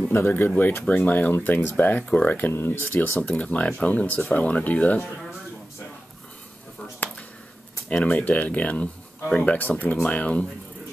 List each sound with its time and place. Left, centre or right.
0.1 s speech: left
3.2 s speech: centre
7.9 s speech: left